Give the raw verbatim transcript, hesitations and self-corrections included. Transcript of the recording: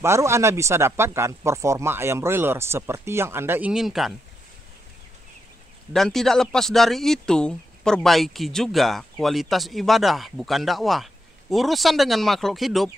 Baru Anda bisa dapatkan performa ayam broiler seperti yang Anda inginkan. Dan tidak lepas dari itu, perbaiki juga kualitas ibadah, bukan dakwah. Urusan dengan makhluk hidup.